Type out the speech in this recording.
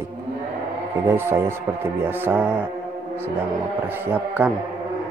Oke guys, saya seperti biasa sedang mempersiapkan.